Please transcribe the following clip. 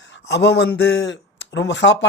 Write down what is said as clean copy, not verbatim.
அவன் வந்து ரொம்ப சாப்பாடு.